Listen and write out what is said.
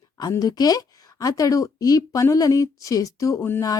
అందుకే అతడు ఈ పనులని చేస్తూ ఉన్నాడు.